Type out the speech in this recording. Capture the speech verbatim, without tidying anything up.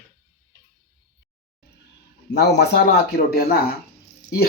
ನಾವು ಮಸಾಲ ಅಕ್ಕಿ ರೊಟ್ಟಿಯನ್ನು ಈ.